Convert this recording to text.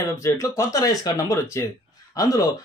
వెబ్సైట్లో కొత్త rice card number వచ్చేది. అందులో.